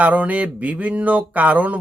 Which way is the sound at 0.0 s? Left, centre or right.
Right.